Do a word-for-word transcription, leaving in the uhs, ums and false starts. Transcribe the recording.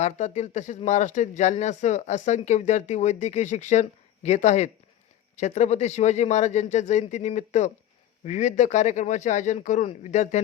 भारतातील तसेच महाराष्ट्रातील जालन्यासह असंख्य विद्यार्थी वैद्यकीय शिक्षण घेत आहेत. छत्रपती शिवाजी महाराज यांच्या जयंतीनिमित्त विविध कार्यक्रमाचे आयोजन करून विद्यार्थ्यांनी.